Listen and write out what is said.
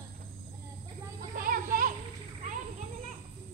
Okay. Try it again.